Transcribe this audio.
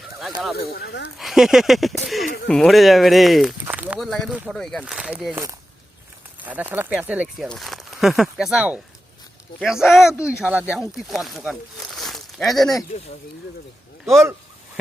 মরে যাবে রে। লগত লাগে তো ফটো এখান। এই যে, এই যে। এটা শালা পেঁচে লেগছি আর। পেঁচাও। পেঁচাও তুই শালা, দেখুন কি কর দোকান। এই যে নে। তোল।